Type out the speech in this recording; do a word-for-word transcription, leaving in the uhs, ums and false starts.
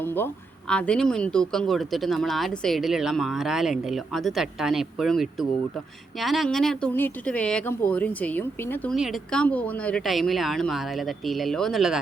അതിന് മുൻതൂക്കം കൊടുത്തിട്ട് നമ്മൾ ആ ഒരു സൈഡിലുള്ള മാറാലുണ്ടല്ലോ, അത് തട്ടാൻ എപ്പോഴും വിട്ടുപോകും കേട്ടോ. ഞാൻ അങ്ങനെ തുണി ഇട്ടിട്ട് വേഗം പോരും ചെയ്യും. പിന്നെ തുണി എടുക്കാൻ പോകുന്ന ഒരു ടൈമിലാണ് മാറാല തട്ടിയില്ലല്ലോ എന്നുള്ളത്.